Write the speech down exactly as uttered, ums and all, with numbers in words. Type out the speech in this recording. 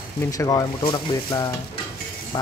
Mình sẽ gọi một tô đặc biệt là.